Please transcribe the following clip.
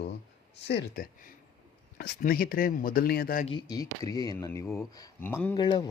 ಸೇರುತ್ತೆ. ಸ್ನೇಹಿತರೆ, ಮೊದಲನೆಯದಾಗಿ ಈ ಕ್ರಿಯೆಯನ್ನು ನೀವು ಮಂಗಳ.